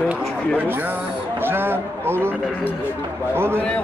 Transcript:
Can, Can, oğlum, oğlum.